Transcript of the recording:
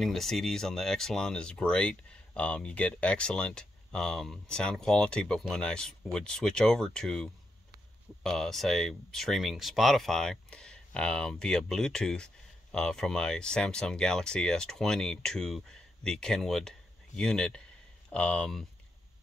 The CDs on the Excelon is great. You get excellent sound quality, but when I would switch over to, say, streaming Spotify via Bluetooth from my Samsung Galaxy S20 to the Kenwood unit,